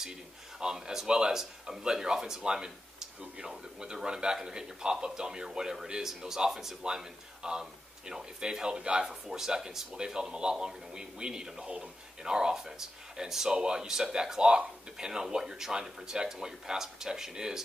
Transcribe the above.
As well as letting your offensive linemen who, you know, when they're running back and they're hitting your pop-up dummy or whatever it is, and those offensive linemen, you know, if they've held a guy for 4 seconds, well, they've held him a lot longer than we need them to hold him in our offense. And so you set that clock depending on what you're trying to protect and what your pass protection is.